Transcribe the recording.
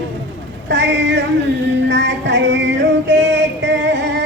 തള്ളുന്ന തള്ളുകേട്ട്.